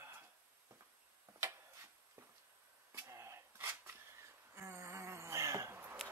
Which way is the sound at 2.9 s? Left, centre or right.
Right.